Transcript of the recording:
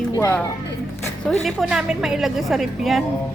Sariwa. So, hindi po namin mailagay sa ref yan.